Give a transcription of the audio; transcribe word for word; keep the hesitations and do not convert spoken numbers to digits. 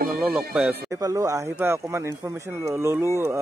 Log পাই আছোঁ। আহি পালোঁ, আহি পাই অকণমান ইনফৰমেশ্যন ল'লোঁ।